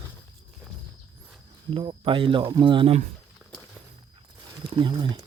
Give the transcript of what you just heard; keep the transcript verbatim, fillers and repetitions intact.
เลาะไปเลาะเมื่อนำ เป็นหยังไงนี่